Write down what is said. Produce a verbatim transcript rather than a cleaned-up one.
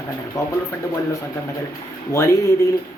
സംഘടനകൾ, popular front പോലുള്ള സംഘടനകൾ വലിയ രീതിയിൽ.